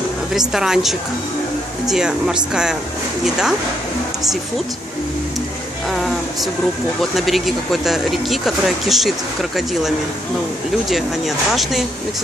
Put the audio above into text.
В ресторанчик, где морская еда, seafood, всю группу. Вот на береги какой-то реки, которая кишит крокодилами. Ну, люди, они отважные.